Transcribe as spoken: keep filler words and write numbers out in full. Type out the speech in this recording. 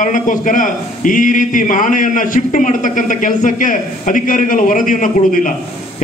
ಕಾರಣಕ್ಕೋಸ್ಕರ ಈ ರೀತಿ ಆನೆಯನ್ನ ಶಿಫ್ಟ್ ಮಾಡತಕ್ಕಂಥ ಕೆಲಸಕ್ಕೆ ಅಧಿಕಾರಿಗಳು ವರದಿಯನ್ನು ಕೊಡುವುದಿಲ್ಲ.